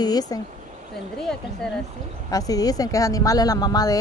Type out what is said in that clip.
Dicen. Tendría que ser así. Así dicen que ese animal es la mamá de